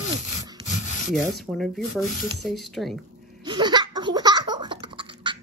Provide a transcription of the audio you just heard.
Yes, one of your verses say strength. Wow.